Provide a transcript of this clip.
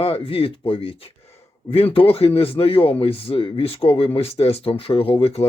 Відповідь. Він трохи незнайомий з військовим мистецтвом, що його викладає.